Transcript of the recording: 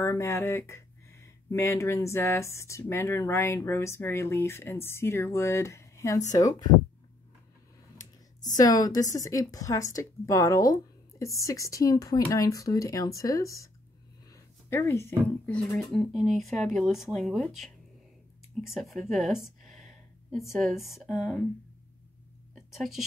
Aromatic, mandarin zest, mandarin rind, rosemary leaf, and cedarwood hand soap. So this is a plastic bottle. It's 16.9 fluid ounces. Everything is written in a fabulous language, except for this. It says,